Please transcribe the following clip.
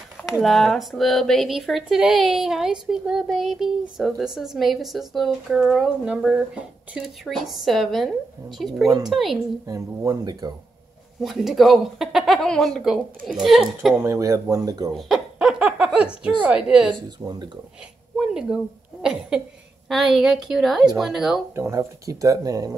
Last little baby for today. Hi, sweet little baby. So this is Mavis's little girl, number 237. She's pretty tiny. And one to go. One to go. One to go. Lawson told me we had one to go. That's true, I did. This is one to go. One to go. Yeah. Hi, you got cute eyes, one to go. Don't have to keep that name.